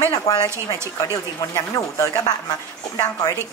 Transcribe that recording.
Biết là qua livestream này chị có điều gì muốn nhắn nhủ tới các bạn mà cũng đang có ý định.